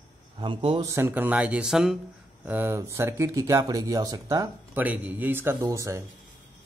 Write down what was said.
हमको synchronisation circuit की क्या पड़ेगी, आवश्यकता पड़ेगी। ये इसका दोष है।